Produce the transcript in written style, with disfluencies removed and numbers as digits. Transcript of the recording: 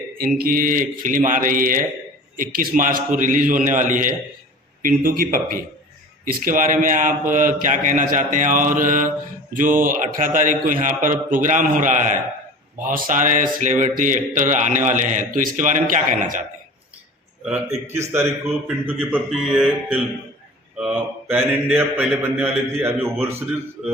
इनकी एक फिल्म आ रही है, 21 मार्च को रिलीज होने वाली है, पिंटू की पप्पी। इसके बारे में आप क्या कहना चाहते हैं? और जो 18 तारीख को यहाँ पर प्रोग्राम हो रहा है, बहुत सारे सेलिब्रिटी एक्टर आने वाले हैं, तो इसके बारे में क्या कहना चाहते हैं? 21 तारीख को पिंटू की पप्पी ये फिल्म पैन इंडिया पहले बनने वाली थी, अभी ओवरसीज।